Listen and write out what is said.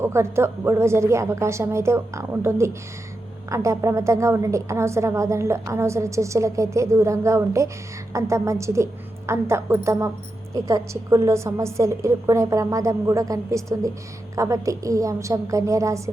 ఒకరితో గొడవ జరిగే అవకాశం అయితే ఉంటుంది. అంటే అప్రమత్తంగా ఉండండి. అనవసర వాదనలు, అనవసర చర్చలకైతే దూరంగా ఉంటే అంత మంచిది, అంత ఉత్తమం. ఇక చిక్కుల్లో సమస్యలు ఇరుక్కునే ప్రమాదం కూడా కనిపిస్తుంది. కాబట్టి ఈ అంశం కన్యరాశి.